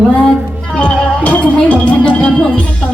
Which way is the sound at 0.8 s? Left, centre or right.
Left.